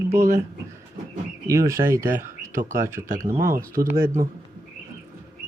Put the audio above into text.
Були. І вже йде токачу так нема, ось тут видно.